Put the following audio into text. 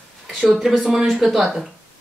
Și eu trebuie să o mănânci pe toată.